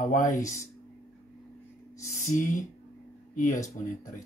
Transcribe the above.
Y is c e exponent 3.